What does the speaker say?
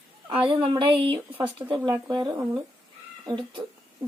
ആദ്യം നമ്മുടെ ഈ ഫസ്റ്റത്തെ ബ്ലാക്ക് വയർ നമ്മൾ എടുത്ത്.